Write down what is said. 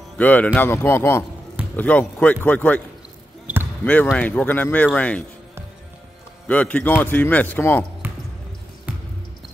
Good. Another one. Come on, come on. Let's go. Quick, quick, quick. Mid-range. Working that mid-range. Good. Keep going till you miss. Come on.